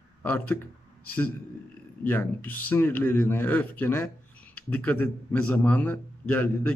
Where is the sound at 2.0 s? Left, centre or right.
Centre.